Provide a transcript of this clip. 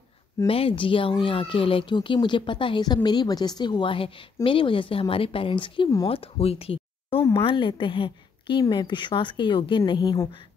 मैं जिया हूँ यहाँ अकेले, क्योंकि मुझे पता है सब मेरी वजह से हुआ है, मेरी वजह से हमारे पेरेंट्स की मौत हुई थी। तो मान लेते हैं कि मैं विश्वास के योग्य नहीं हूँ।